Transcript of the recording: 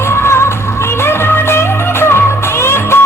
ఇలలో.